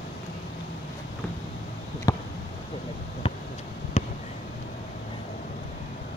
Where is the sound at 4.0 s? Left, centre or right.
Left.